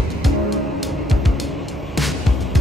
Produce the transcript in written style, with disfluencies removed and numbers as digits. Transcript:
(no speech)